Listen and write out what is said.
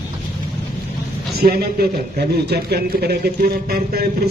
Selamat datang kami ucapkan kepada Ketua Partai.